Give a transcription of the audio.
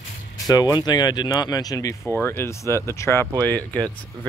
So one thing I did not mention before is that the trapway gets